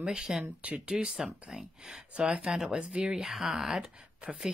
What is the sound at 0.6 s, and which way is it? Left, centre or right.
Speech, right.